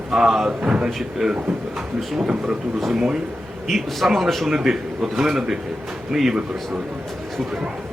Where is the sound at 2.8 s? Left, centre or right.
Centre.